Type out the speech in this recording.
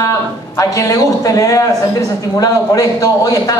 A quien le guste leer, sentirse estimulado por esto, hoy están.